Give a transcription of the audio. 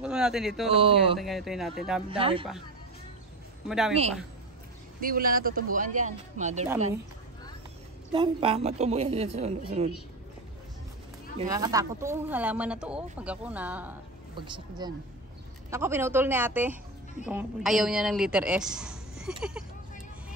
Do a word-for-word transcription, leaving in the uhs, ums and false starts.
Putol natin dito. Tapos Oo. ganito, ganito natin. Dami, dami pa. Madami Ngi. pa. Di wala natutubuan dyan. Mother Dami. plant. Dami pa. Matubo yan dyan sa sunod. Sunod. Nakakatakot to. Oh. Halaman na to. Oh. Pag ako na bagsak dyan. Ako, pinutol ni ate. Ikaw nga po. Ayaw niya ng letter S.